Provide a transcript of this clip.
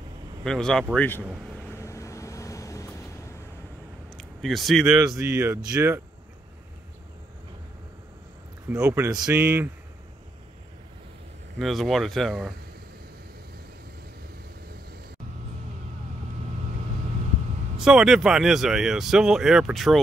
When it was operational. You can see there's the jet from the opening scene. And there's the water tower. So I did find this right here, Civil Air Patrol.